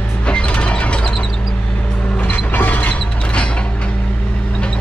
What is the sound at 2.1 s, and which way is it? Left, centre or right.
Mechanisms, left.